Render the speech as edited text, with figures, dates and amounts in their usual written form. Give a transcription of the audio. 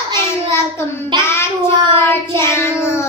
And welcome back to our channel.